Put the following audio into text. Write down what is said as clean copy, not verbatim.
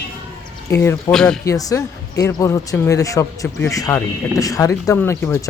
এরপরে আর কি আছে? এরপর হচ্ছে মেয়েদের সবচেয়ে প্রিয় শাড়ি। একটা শাড়ির দাম নাকি ভাই।